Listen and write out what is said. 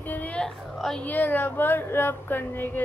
के लिए और ये रबर रब करने के।